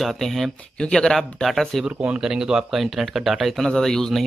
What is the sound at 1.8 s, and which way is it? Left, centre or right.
Speech, centre.